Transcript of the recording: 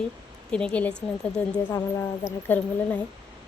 तिने गेल्याच्या नंतर 2 दिवस आम्हाला जरा करमलं नाही.